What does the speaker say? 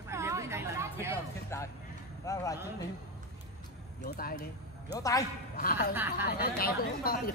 Rồi, 9 điểm. Vỗ tay đi. Vỗ tay.